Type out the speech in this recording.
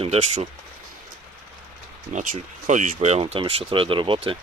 Deszczu. Znaczy chodzić, bo ja mam tam jeszcze trochę do roboty.